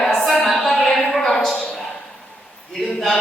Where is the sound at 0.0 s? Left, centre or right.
Centre.